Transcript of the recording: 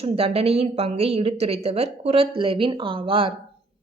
தண்டனையின் பங்கை எடுத்துரைத்தவர் குரத் லெவின் ஆவார்.